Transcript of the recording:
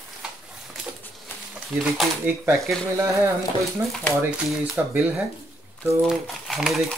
ये देखिए एक पैकेट मिला है हमको इसमें और एक ये इसका बिल है। तो हमें देखते।